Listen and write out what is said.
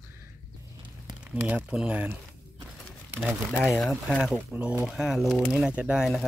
นี่ครับผลงาน น่าจะได้ครับ5-6 โล5 โลนี่น่าจะได้นะครับ